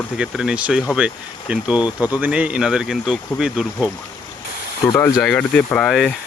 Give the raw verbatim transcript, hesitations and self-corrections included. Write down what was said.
ক্ষেত্রে নিশ্চয়ই হবে, কিন্তু ততদিনেই এনাদের কিন্তু খুবই দুর্ভোগ। টোটাল জায়গাটিতে প্রায়।